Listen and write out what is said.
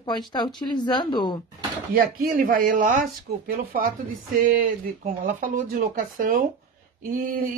Pode estar utilizando. E aqui ele vai elástico pelo fato de ser, como ela falou, de locação. E